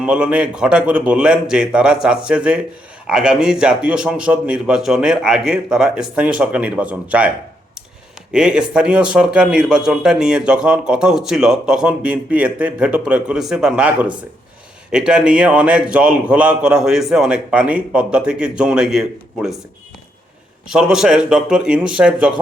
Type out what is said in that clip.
সম্মেলনে ঘটা করে বললেন যে তারা চাচ্ছে যে আগামী জাতীয় সংসদ নির্বাচনের আগে তারা স্থানীয় সরকার নির্বাচন চায়। এই স্থানীয় সরকার নির্বাচনটা নিয়ে যখন কথা হচ্ছিল তখন বিএনপি এতে ভেটো প্রয়োগ করেছে বা না করেছে। এটা নিয়ে অনেক জল ঘোলা করা হয়েছে, অনেক পানি পদ্মা থেকে যমুনায় গিয়ে পড়েছে। সর্বশেষ ডক্টর ইউনূস সাহেব যখন